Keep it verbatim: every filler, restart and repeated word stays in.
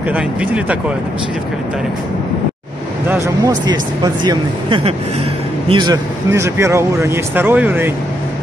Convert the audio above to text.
Когда-нибудь видели такое? Напишите в комментариях. Даже мост есть подземный. Ниже, ниже первого уровня есть второй уровень.